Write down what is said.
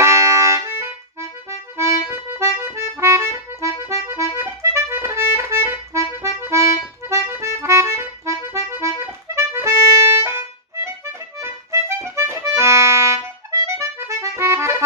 (no speech)